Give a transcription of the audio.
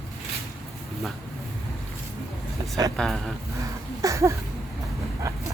มา สายตาครับ